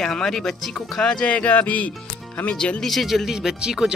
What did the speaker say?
हमारी बच्ची को खा जाएगा अभी। हमें जल्दी से जल्दी बच्ची को।